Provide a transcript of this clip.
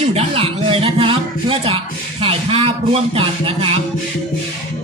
อยู่ด้านหลังเลยนะครับ เพื่อจะถ่ายภาพร่วมกันนะครับ